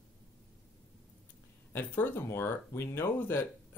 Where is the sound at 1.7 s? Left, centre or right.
Left.